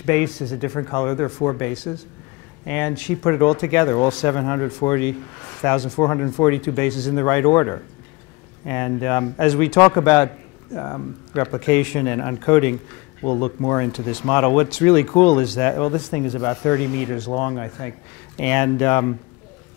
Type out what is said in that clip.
Base is a different color. There are four bases. And she put it all together, all 740,442 bases in the right order. And as we talk about replication and uncoding, we'll look more into this model. What's really cool is that, well, this thing is about 30 meters long, I think. And